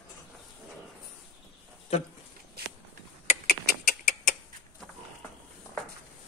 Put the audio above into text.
चल।